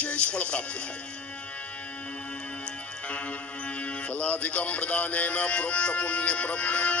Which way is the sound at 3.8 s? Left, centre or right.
Left.